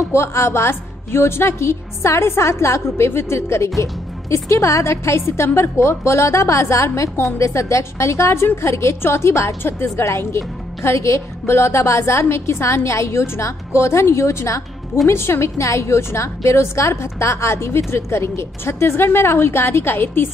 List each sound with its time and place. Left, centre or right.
0.0 s a woman's voice: left
9.6 s a woman's voice: left
15.0 s a woman's voice: left